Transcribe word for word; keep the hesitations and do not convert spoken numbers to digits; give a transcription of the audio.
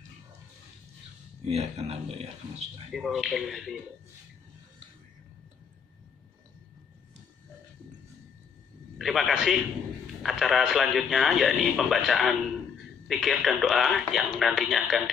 Iyyaka na'budu wa iyyaka nasta'in. Terima kasih. Acara selanjutnya yakni pembacaan zikir dan doa yang nantinya akan.